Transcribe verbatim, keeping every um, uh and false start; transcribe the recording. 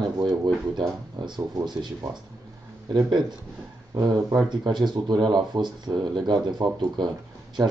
Nevoie, voi putea să o folosesc și pe asta. Repet, practic acest tutorial a fost legat de faptul că